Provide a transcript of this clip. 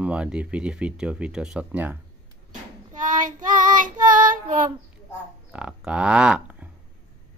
Di video-video shortnya. Kakak.